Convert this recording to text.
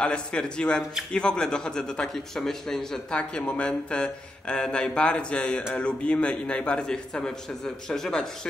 Ale stwierdziłem i w ogóle dochodzę do takich przemyśleń, że takie momenty najbardziej lubimy i najbardziej chcemy przeżywać.